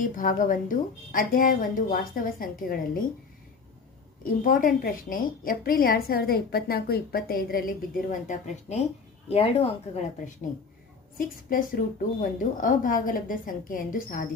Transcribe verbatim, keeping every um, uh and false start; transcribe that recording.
ಭಾಗ ಒಂದು, ಅಧ್ಯಾಯ ಒಂದು, ವಾಸ್ತವ ಸಂಖ್ಯೆಗಳಲ್ಲಿ ಇಂಪಾರ್ಟೆಂಟ್ ಪ್ರಶ್ನೆ. ಏಪ್ರಿಲ್ ಎರಡು ಸಾವಿರದ ಇಪ್ಪತ್ತ್ನಾಲ್ಕು ಇಪ್ಪತ್ತೈದರಲ್ಲಿ ಬಿದ್ದಿರುವಂಥ ಪ್ರಶ್ನೆ, ಎರಡು ಅಂಕಗಳ ಪ್ರಶ್ನೆ. Six plus root two ಒಂದು ಅಭಾಗಲಬ್ಧ ಸಂಖ್ಯೆ ಎಂದು ಸಾಧಿಸಿ.